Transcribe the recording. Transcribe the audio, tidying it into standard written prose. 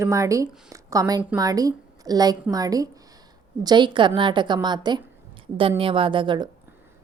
ಮಾಡಿ, ಕಾಮೆಂಟ್ ಮಾಡಿ, ಲೈಕ್ ಮಾಡಿ. ಜೈ ಕರ್ನಾಟಕ ಮಾತೆ. ಧನ್ಯವಾದಗಳು.